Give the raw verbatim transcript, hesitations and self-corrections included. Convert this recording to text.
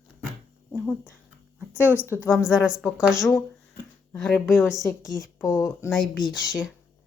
От. А це ось тут вам зараз покажу гриби ось які по найбільші.